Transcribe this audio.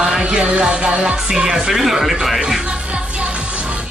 Y en la galaxia. Estoy viendo la letra, ¿eh?